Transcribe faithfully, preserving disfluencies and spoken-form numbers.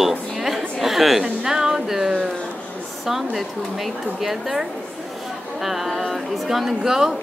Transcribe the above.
Yeah. Okay. And now the, the song that we made together uh, is gonna go.